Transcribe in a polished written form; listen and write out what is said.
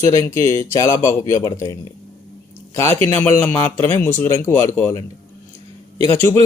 రంగుకి చాలా బాగా ఉపయోగపడతాయండి. కాకి నెమళ్ళను మాత్రమే ముసుగు రంగుకి వాడుకోవాలండి. ఇక చూపుల.